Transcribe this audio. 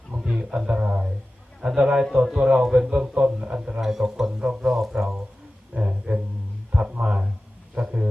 บางทีอันตราย อันตรายต่อตัวเราเป็นเบื้องต้น อันตรายต่อคนรอบๆเรา เป็นถัดมาก็คือ